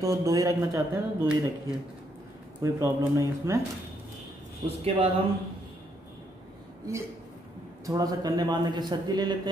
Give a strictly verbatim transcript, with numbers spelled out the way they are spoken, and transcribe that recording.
तो दो ही रखना चाहते हैं तो दो ही रखिए, कोई प्रॉब्लम नहीं इसमें। उसके बाद हम ये थोड़ा सा कन्ने बांधने के सज्जी ले लेते हैं।